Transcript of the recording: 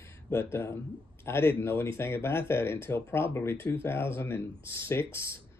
But I didn't know anything about that until probably 2006.